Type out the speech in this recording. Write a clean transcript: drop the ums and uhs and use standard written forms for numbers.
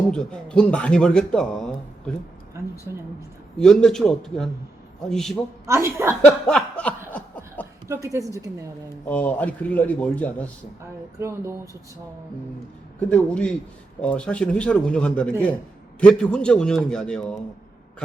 좋아. 네. 돈 많이 벌겠다. 그죠? 아니요, 전혀 아닙니다. 연 매출 어떻게 한 20억? 아니요. 그렇게 됐으면 좋겠네요. 네. 아니 그럴 날이 멀지 않았어. 아, 그러면 너무 좋죠. 근데 우리 사실은 회사를 운영한다는 게 대표 혼자 운영하는 게 아니에요.